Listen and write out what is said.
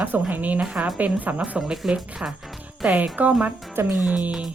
นักสงฆ์แห่งนี้นะคะ เป็นสำนักสงฆ์เล็กๆค่ะ แต่ก็มักจะมี